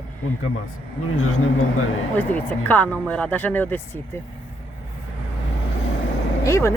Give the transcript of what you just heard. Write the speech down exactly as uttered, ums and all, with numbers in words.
Вон КамАЗ. Ну він же ж не в Молдавії. Ось дивіться, Ні. К номера, навіть не одесіти. І вони.